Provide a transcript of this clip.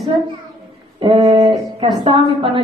Καστάβη.